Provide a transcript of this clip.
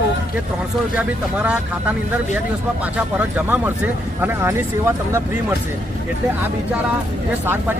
કે 300 રૂપિયા બી તમારા ખાતાની અંદર 2 દિવસમાં પાછા પરત જમા મળશે અને આની સેવા તમને ફ્રી મળશે. એટલે આ બિચારા જે શાકભાજી.